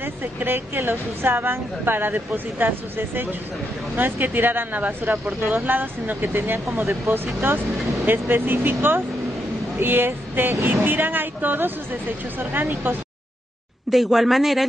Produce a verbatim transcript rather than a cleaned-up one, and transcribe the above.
Se cree que los usaban para depositar sus desechos. No es que tiraran la basura por todos lados, sino que tenían como depósitos específicos y, este, y tiran ahí todos sus desechos orgánicos. De igual manera,